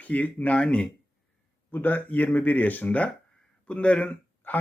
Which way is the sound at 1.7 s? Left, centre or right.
Left.